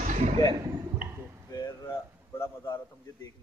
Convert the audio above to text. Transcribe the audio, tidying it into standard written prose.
ठीक है। तो फिर बड़ा मज़ा आ रहा था मुझे देखने।